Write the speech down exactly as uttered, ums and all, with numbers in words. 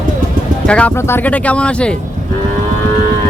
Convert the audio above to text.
কাকা, আপনার টার্গেটে কেমন আসে?